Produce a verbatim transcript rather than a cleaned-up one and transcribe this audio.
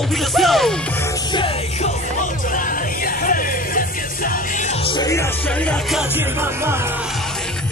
Shake it up, shake it up, 가지 마마.